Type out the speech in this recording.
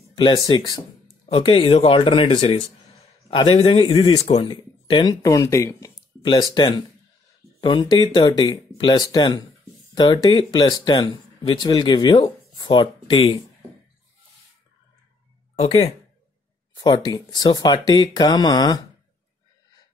plus 6. Okay, ఇది ఒక alternative series. అదేవిధంగా ఇది తీసుకోండి, 10 20 plus 10, 20 30 plus 10, 30 plus 10, which will give you 40. Okay, 40. So 40 comma.